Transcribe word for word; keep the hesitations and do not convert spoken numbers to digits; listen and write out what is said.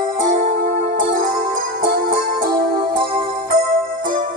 (no speech)